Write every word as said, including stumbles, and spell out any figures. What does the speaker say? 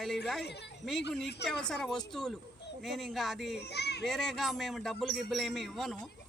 మీకు నిత్యావసర వస్తువులు నేను ఇంకా అది వేరేగా మేము డబ్బులు గిబ్బులు ఏమి ఇవ్వను.